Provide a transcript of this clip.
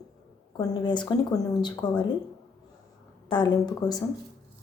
కొన్ని వేసుకొని కొన్ని ఉంచుకోవాలి తాలింపు కోసం.